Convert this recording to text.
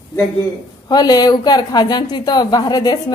देखिए। होले उकर खजांची तो बाहर देश में।